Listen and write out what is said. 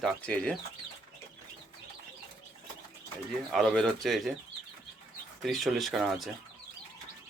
ডাকছে, এই যে, এই যে আরও বেরোচ্ছে, এই যে 30-40 খানা আছে।